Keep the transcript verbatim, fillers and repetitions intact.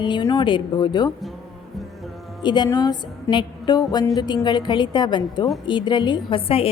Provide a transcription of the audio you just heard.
ನೀವು ನೋಡಿರಬಹುದು. ಇದನ್ನು ನೆಟ್ಟು ಒಂದು ತಿಂಗಳು ಕಳೀತಾ ಬಂತು. ಇದರಲ್ಲಿ ಹೊಸ.